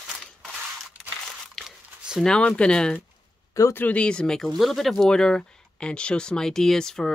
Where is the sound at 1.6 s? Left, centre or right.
Centre.